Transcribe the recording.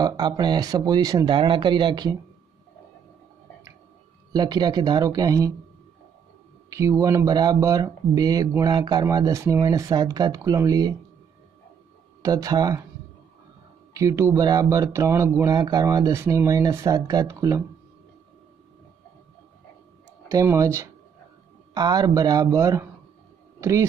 આપણે સપોઝિશન, ધારણા કરી રાખીએ, લખી રાખીએ. ધારો કે અહીં Q1 બરાબર 2 ગુણાકારમાં 10ની -7 ઘાત કુલમ લઈએ તથા Q2 બરાબર 3 ગુણાકારમાં 10ની -7 ઘાત કુલમ, તેમજ આર બરાબર 30.